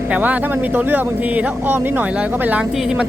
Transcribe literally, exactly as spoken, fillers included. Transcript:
แต่ว่าถ้ามันมีตัวเลือกบางทีถ้าอ้อมนิดหน่อยเราก็ไปล้างที่ที่มัน